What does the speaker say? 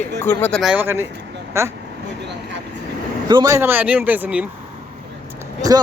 คุณมาแต่ไหนวะคันนี้ ฮะ รู้ไหมทำไมอันนี้มันเป็นสนิม เครื่อง